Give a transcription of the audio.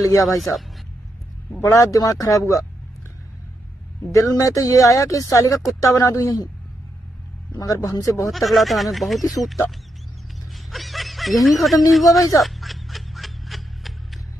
गया भाई साहब, बड़ा दिमाग खराब हुआ। दिल में तो ये आया कि साले का कुत्ता बना दूं यहीं, मगर हमसे बहुत तगड़ा था, हमें बहुत ही सूट था। यहीं खत्म नहीं हुआ भाई साहब।